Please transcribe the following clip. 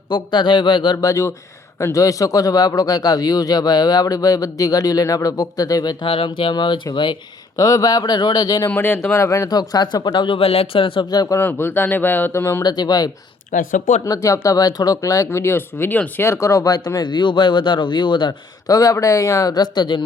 પોગતા થઈ ભાઈ ઘર બાજુ. અને જોઈ શકો છો ભાઈ, આપણો કંઈક આ વ્યૂ છે ભાઈ. હવે આપણી ભાઈ બધી ગાડીઓ લઈને આપણે પોગતા થઈ ભાઈ. થાર આમથી આમ આવે છે ભાઈ. તો હવે ભાઈ આપણે રોડે જઈને મળીએ અને તમારા ભાઈને થોડોક સાથ સપોર્ટ આપજો ભાઈ. લાઈક અને સબસ્ક્રાઈબ કરવાનું ભૂલતા નહીં ભાઈ. હવે તમે હમણાંથી ભાઈ કાંઈ સપોર્ટ નથી આપતા ભાઈ, થોડોક like, video share કરો ભાઈ. તમે વ્યૂ ભાઈ વધારો, વ્યૂ વધારો. તો હવે આપણે અહીંયા રસ્તે જઈને.